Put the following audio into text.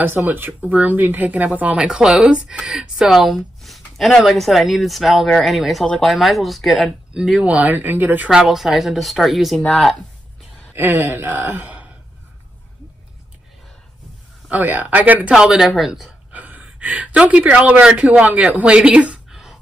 So much room being taken up with all my clothes. So, and I, like I said, I needed some aloe vera anyway. So I was like, well, I might as well just get a new one and get a travel size and just start using that. And, oh yeah, I got to tell the difference. Don't keep your aloe vera too long, ladies.